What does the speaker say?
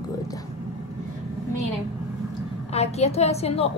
Good. Miren, aquí estoy haciendo